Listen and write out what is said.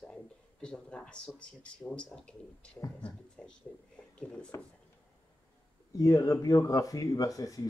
Ein besonderer Assoziationsathlet, werde ich es bezeichnen, gewesen sein. Ihre Biografie über Cécile